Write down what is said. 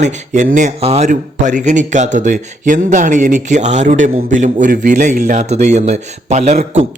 എന്നെ ആരും പരിഗണിക്കാത്തത്? എന്താണ് എനിക്ക് ആരുടെ മുമ്പിലും ഒരു വിലയില്ലാത്തത് എന്ന് പലർക്കും.